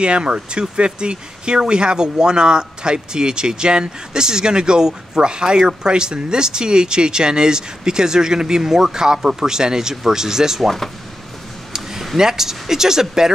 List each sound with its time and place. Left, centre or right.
0.0 s speech: right; by 10.6 s centre
11.7 s a sound: centre
12.2 s speech: centre